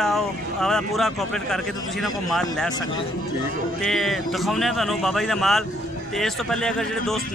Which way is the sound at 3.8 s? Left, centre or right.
Centre.